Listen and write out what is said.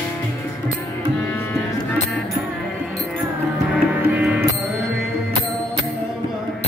Hare Rama.